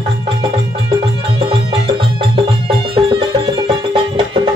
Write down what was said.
(no speech)